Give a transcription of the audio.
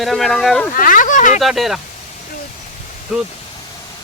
Madam గారు, truth డేరా? Truth.